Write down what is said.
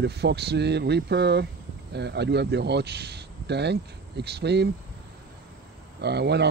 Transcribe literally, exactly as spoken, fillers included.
The Foxy Reaper. Uh, I do have the Roach Tank Extreme. Uh, when I